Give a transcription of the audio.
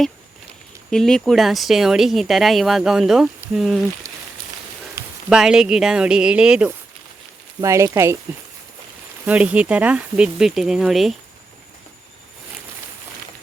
ಇಲ್ಲಿ ಕೂಡ ಅಷ್ಟೇ ನೋಡಿ, ಈ ಥರ ಇವಾಗ ಒಂದು ಬಾಳೆ ಗಿಡ ನೋಡಿ, ಎಳೇದು ಬಾಳೆಕಾಯಿ ನೋಡಿ ಈ ಥರ ಬಿದ್ದುಬಿಟ್ಟಿದೆ ನೋಡಿ.